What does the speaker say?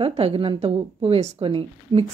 తగినంత ఉప్పు వేసుకొని మిక్స్.